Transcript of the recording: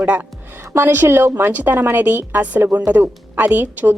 కూడా. మనుషుల్లో మంచితనం అనేది అస్సలు ఉండదు. అది.